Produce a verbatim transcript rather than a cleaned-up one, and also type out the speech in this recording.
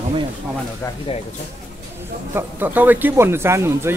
ठाउँमै सामानहरू राखिरहेको छ। तपाईँ के भन्नु चाहनुहुन्छ?